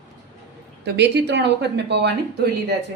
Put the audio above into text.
તો 2થી 3 વખત મેં પૌવાને ધોઈ લીધા છે.